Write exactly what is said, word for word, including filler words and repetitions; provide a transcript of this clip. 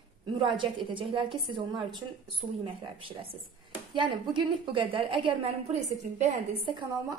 müraciət edəcəklər ki, siz onlar üçün sulu yeməklər bişirəsiniz. Yəni bugünlük bu qədər. Əgər mənim bu reseptimi bəyəndinizsə, kanalıma